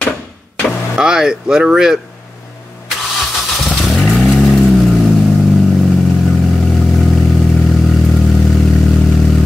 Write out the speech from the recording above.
Alright, let her rip.